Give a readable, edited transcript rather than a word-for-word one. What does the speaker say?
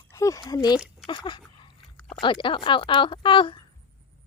นี่ เอาเอาเอาเอาเอา